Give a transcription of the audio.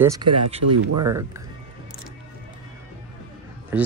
This could actually work. I just